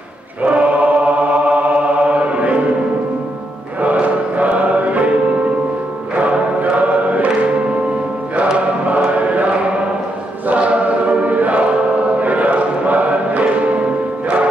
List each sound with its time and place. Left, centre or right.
0.4 s choir: right
3.8 s music: right
6.1 s music: right
8.5 s choir: right